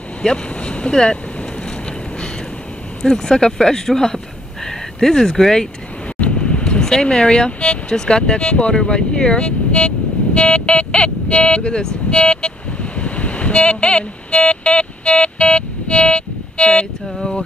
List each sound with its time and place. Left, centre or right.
0.2 s speech: left
3.0 s speech: centre
6.3 s vehicle: left
6.8 s speech: left
7.9 s speech: left
12.9 s vehicle: left
13.5 s speech: left